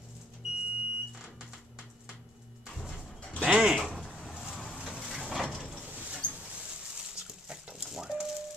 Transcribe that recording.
Bang! Let's go back to 1.